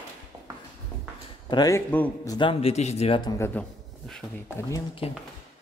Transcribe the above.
Проект был сдан в 2009 году. Душевые кабинки.